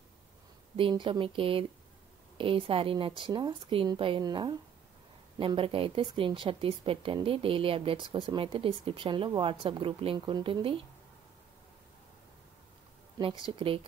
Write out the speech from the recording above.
దీంట్లో మీకు ఏ శారీ నచ్చినా స్క్రీన్ పై ఉన్న నెంబర్కి అయితే స్క్రీన్ షాట్ తీసి పెట్టండి. డైలీ అప్డేట్స్ కోసం అయితే డిస్క్రిప్షన్లో WhatsApp group link ఉంటుంది. Next grey.